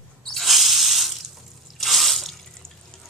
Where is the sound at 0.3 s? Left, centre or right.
Centre.